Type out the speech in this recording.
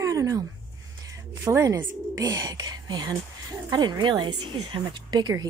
I don't know. Flynn is big, man. I didn't realize he's how much bigger he